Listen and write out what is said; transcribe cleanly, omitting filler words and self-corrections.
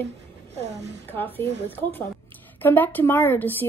Coffee with cold foam. Come back tomorrow to see.